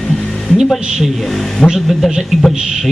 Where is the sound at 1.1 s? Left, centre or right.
Centre.